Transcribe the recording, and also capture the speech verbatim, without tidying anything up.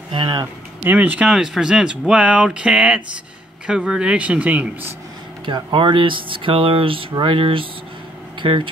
And uh, Image Comics presents Wildcats Covert Action Teams. Got artists, colors, writers, characters.